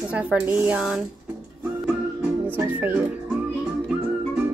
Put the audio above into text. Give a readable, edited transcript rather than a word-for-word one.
This one's for Leon. This one's for you.